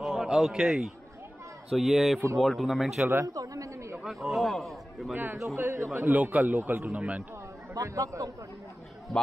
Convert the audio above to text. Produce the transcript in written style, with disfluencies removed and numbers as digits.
Okay, सो ये football tournament चल रहा है, लोकल टूर्नामेंट।